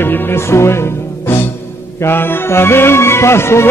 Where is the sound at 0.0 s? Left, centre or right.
Left.